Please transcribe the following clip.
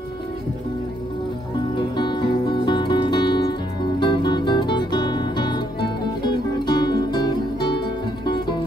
(no speech)